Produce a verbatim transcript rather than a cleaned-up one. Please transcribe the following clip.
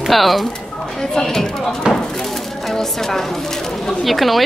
Oh. But it's okay. I will survive. You can always